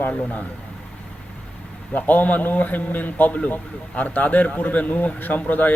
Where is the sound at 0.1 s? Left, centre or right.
Left.